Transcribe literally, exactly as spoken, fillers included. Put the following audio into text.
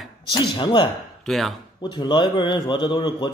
几千块？对呀。我听老一辈人说，这都是过。